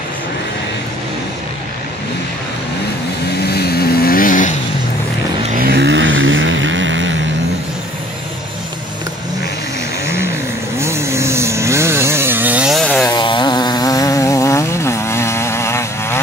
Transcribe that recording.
(no speech)